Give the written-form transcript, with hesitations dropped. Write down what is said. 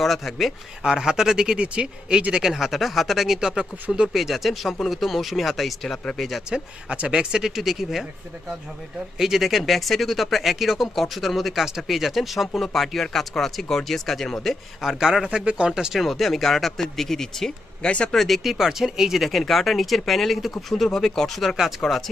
করা থাকবে। আর হাতাটা দেখিয়ে দিচ্ছি, এই যে দেখেন হাতাটা, হাতাটা কিন্তু আপনারা খুব সুন্দর পেয়ে যাচ্ছেন, সম্পূর্ণ কিন্তু মৌসুমি হাতা স্টাইল আপনারা পেয়ে যাচ্ছেন। আচ্ছা, ব্যাক সাইড একটু দেখি ভাইয়া। ব্যাক সাইডে কাজ হবে এটার। এই যে দেখেন ব্যাক সাইডেও কিন্তু আপনারা একই রকম কটসুতার মধ্যে কাজটা পেয়ে যাচ্ছেন, সম্পূর্ণ পার্টি ওয়ার কাজ করা আছে গর্জিয়াস কাজের মধ্যে। আর গাড়াটা থাকবে কন্ট্রাস্টের মধ্যে। আমি গাড়াটা আপনাদের দেখিয়ে দিচ্ছি। গাইস, আপনারা দেখতেই পারছেন, এই যে দেখেন গাড়াটার নিচের প্যানেলে কিন্তু খুব সুন্দরভাবে কটসুতার কাজ করা আছে।